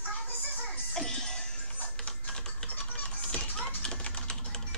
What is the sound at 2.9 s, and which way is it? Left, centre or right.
Music, left.